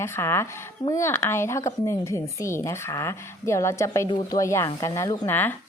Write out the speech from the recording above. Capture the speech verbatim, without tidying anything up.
นะคะ เมื่อ i เท่ากับหนึ่งถึงสี่นะคะ เดี๋ยวเราจะไปดูตัวอย่างกันนะลูกนะ